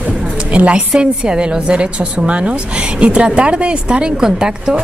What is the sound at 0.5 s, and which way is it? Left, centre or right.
A woman's voice, right.